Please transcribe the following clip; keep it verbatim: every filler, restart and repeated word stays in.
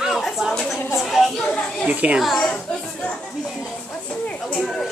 You can.